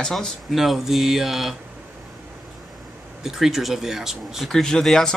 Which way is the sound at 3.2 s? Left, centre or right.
Centre.